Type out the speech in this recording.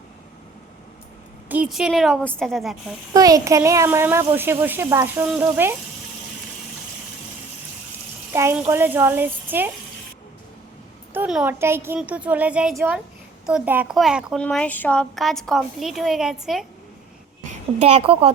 কিচেনের অবস্থাটা দেখো। তো এখানে আমার মা বসে বসে বাসন ধোবে। টাইম কলে জল এসছে, তো 9টায় কিন্তু চলে যায় জল। তো দেখো এখন মায়ের সব কাজ কমপ্লিট হয়ে গেছে। দেখো কত।